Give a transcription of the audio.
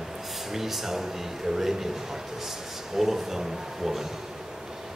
Three Saudi Arabian artists, all of them women.